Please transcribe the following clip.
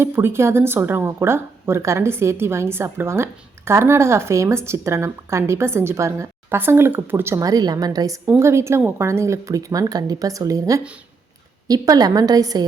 பிடிக்காதுன்னு சொல்கிறவங்க கூட ஒரு கரண்டி சேர்த்தி வாங்கி சாப்பிடுவாங்க. கர்நாடகா ஃபேமஸ் சித்ரான்னம் கண்டிப்பாக செஞ்சு பாருங்கள். பசங்களுக்கு பிடிச்ச மாதிரி லெமன் ரைஸ் உங்கள் வீட்டில் உங்கள் குழந்தைங்களுக்கு பிடிக்குமான்னு கண்டிப்பாக சொல்லிடுங்க. இப்போ லெமன் ரைஸ் செய்ய.